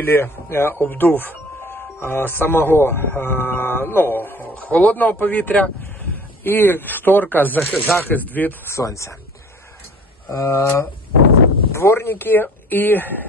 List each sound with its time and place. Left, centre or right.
0.0 s speech: left
8.6 s speech: left
10.3 s speech: left
11.7 s speech: left